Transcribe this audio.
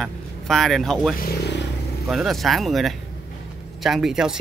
Pha đèn hậu ấy còn rất là sáng mọi người này. Trang bị theo xe.